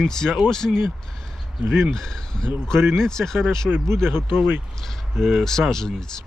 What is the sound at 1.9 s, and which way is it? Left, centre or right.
Speech, centre.